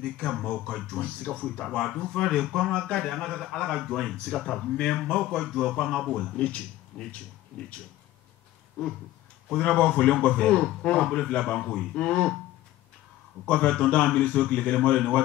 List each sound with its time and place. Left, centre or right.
0.0 s a man's voice: centre
3.0 s a man's voice: centre
9.7 s a man's voice: centre
13.5 s a man's voice: centre